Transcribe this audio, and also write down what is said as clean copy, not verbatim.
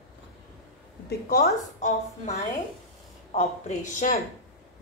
Because of my operation.